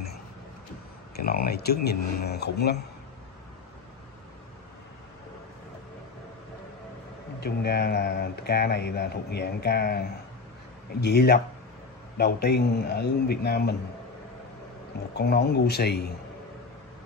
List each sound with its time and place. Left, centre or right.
1.1 s speech: left
7.3 s speech: left
15.1 s speech: left